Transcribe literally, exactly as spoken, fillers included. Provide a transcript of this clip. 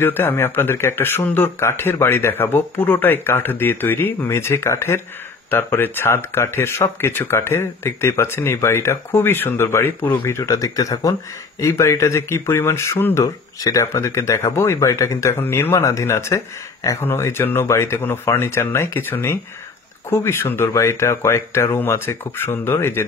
ভিডিওতে আমি আপনাদেরকে একটা সুন্দর কাঠের বাড়ি দেখাবো। পুরোটাই কাঠ দিয়ে তৈরি, মেঝে কাঠের, তারপরে ছাদ কাঠের, সবকিছু কাঠের। দেখতেই পাচ্ছেন এই বাড়িটা খুবই সুন্দর বাড়ি। পুরো ভিডিওটা দেখতে থাকুন। এই বাড়িটা যে কি পরিমাণ সুন্দর সেটা আপনাদেরকে দেখাবো। এই বাড়িটা কিন্তু এখন নির্মাণাধীন আছে এখনো, এই জন্য বাড়িতে কোনো ফার্নিচার নাই, কিছু নেই। খুবই সুন্দর বাড়িটা, কয়েকটা রুম আছে, খুব সুন্দর। এই যে।